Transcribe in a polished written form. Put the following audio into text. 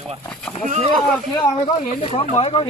โอเค โอเค เอาให้เขาเห็น เจ้าของบ่อให้เขาเห็น